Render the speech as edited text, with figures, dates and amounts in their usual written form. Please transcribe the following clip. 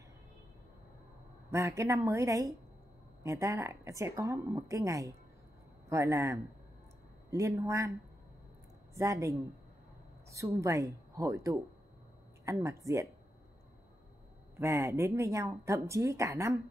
Và cái năm mới đấy, người ta sẽ có một cái ngày gọi là liên hoan, gia đình sum vầy, hội tụ, ăn mặc diện và đến với nhau, thậm chí cả năm.